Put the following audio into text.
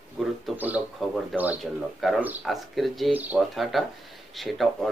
গুরুত্বপূর্ণ খবর দেওয়ার জন্য, কারণ আজকের যে কথাটা সেটা।